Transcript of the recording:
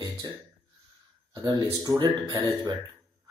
Page. ಅದರಲ್ಲಿ student management.